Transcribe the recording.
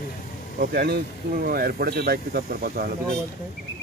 Okay, आनी तूं एअरपोर्टाचेर बायक पिकअप करपाचो आसलो कितें?